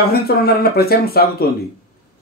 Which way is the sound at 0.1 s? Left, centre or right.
Left.